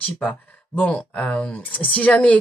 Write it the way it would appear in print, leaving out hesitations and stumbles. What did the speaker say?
Chipa. Bon, si jamais